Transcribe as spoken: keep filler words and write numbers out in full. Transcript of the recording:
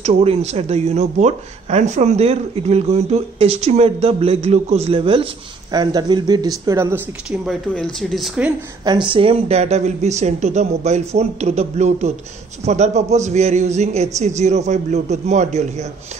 Stored inside the Uno board, and from there it will going to estimate the blood glucose levels, and that will be displayed on the sixteen by two L C D screen, and same data will be sent to the mobile phone through the Bluetooth. So for that purpose we are using H C zero five Bluetooth module here.